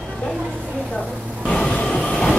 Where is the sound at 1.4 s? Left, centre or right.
Centre.